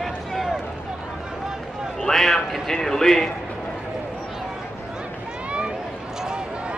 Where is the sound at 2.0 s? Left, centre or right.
Centre.